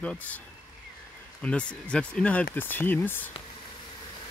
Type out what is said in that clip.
Platz. Und das selbst innerhalb des Teams.